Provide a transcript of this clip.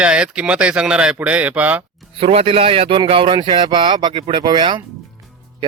आहेत, किंमतही सांगणार आहे पुढे. हे पहा, सुरुवातीला या दोन गावरान शेळ्या पहा, बाकी पुढे पाहूया.